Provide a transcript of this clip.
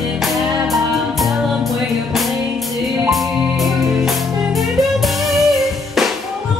Cab, I'll tell 'em where your place is.